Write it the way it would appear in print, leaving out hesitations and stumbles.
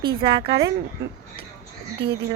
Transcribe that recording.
Pizza আকারে দিয়ে দিলাম।